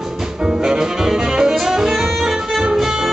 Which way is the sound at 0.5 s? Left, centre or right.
Centre.